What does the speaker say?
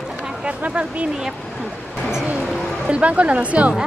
Ajá, carnaval viene ya. Sí, el Banco de la Nación.